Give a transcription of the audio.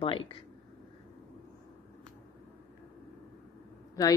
Bike. Right.